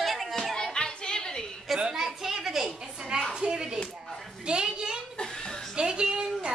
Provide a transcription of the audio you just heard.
Activity. It's an activity. It's an activity. Digging.